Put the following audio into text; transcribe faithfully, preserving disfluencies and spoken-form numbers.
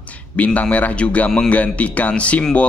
Bintang merah juga menggantikan simbol.